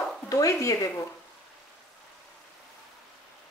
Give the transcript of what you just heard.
দই দিয়ে দেব।